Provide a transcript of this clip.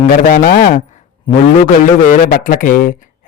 తింగరదానా, ముళ్ళు కళ్ళు వేరే బట్టలకి.